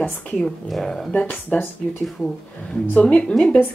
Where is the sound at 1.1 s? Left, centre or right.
Left.